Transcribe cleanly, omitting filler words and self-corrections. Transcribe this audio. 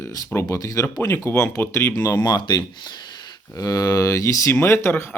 Спробувати гідропоніку, вам потрібно мати EC-метр.